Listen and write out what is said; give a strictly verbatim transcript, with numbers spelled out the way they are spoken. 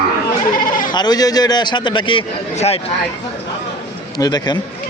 আর ওই যে ওই যে এটা সাতটা কি ষাট? ওই দেখেন।